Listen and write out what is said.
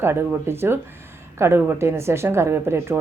കടുക് പൊട്ടിച്ചു. കടുക് പൊട്ടിയതിന് ശേഷം കറിവേപ്പില ഇട്ട്.